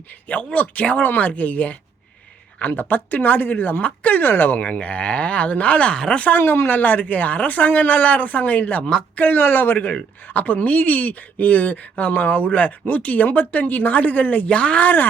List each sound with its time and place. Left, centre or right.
0.3 s a woman's voice: left
4.2 s speech: left
4.5 s speech: left
5.9 s speech: centre
6.1 s speech: left
6.4 s a woman's voice: left